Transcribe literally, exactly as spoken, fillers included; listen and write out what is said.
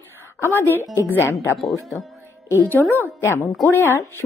আমাদের এক্সামটা পড়তো, এই জন্য তেমন করে আর।